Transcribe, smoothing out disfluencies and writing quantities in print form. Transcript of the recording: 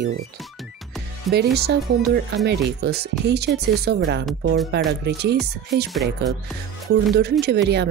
Berisha kundër Amerikës, hiqet si sovran, por para Greqisë heq brekët. Kur ndërhyn qeveria.